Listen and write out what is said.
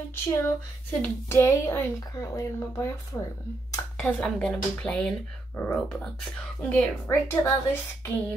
Channel. So today I'm currently in my bathroom because I'm gonna be playing Roblox. I'm gonna get right to the other screen.